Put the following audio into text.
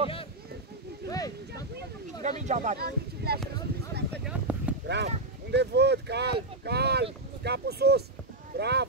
Câștigă mingea, Dani. Bravo. Unde văd? Calm, calm. Capul sus. Bravo.